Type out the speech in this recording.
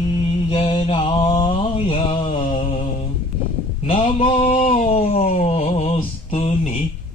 నమోస్తు.